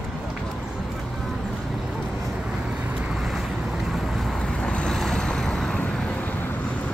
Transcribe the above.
(no speech)